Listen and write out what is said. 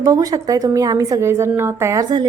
बघू शकताय तुम्ही, आम्ही सगळेजण तयार झाले.